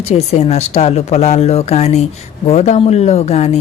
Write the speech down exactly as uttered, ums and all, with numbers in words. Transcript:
చేసే నష్టాలు పొలాల్లో కానీ గోదాముల్లో కానీ.